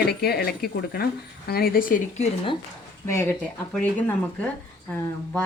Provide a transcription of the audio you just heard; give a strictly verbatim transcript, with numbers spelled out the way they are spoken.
ഇടയ്ക്ക് ഇളക്കി കൊടുക്കണം. അങ്ങനെ ഇത് ശരിക്കും ഇരുന്ന് വേകട്ടെ. അപ്പോഴേക്കും നമുക്ക്.